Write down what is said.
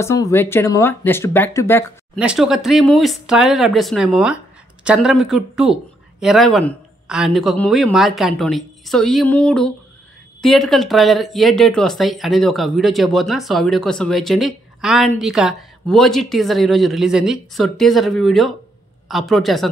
కోసం వెయిట్ చేయడం మావా. Next back to back next ఒక 3 movies trailer updates ఉన్నాయి మావా. చంద్రముఖి 2, ఎరైవన్ అండ్ ఇంకొక movie mark Antony. So ఈ మూడు థియేటికల్ ట్రైలర్ ఏ డేట్లో వస్తాయి అనేది ఒక వీడియో చేయబోతున్నా. సో ఆ వీడియో కోసం వెయిట్ చేయండి. అండ్ ఇక ఓజీ టీజర్ ఈరోజు రిలీజ్ అయింది. So teaser video upload చేస్తాను.